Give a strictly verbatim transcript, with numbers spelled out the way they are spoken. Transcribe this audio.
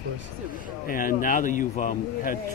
And now that you've um, had